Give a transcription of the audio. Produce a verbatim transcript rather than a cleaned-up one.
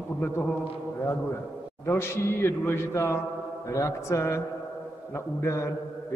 Podle toho reaguje. Další je důležitá reakce na úder.